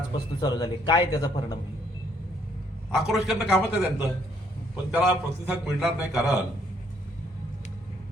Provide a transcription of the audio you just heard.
आजपासून चालू झाले, काय त्याचा परिणाम होईल? आक्रोश करणं कामच आहे त्यांचं, पण त्याला प्रतिसाद मिळणार नाही, कारण.